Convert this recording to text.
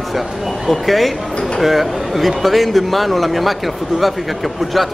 Ok, riprendo in mano la mia macchina fotografica che ho appoggiato.